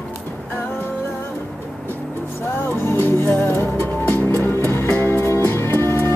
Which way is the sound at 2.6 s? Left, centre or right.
Left.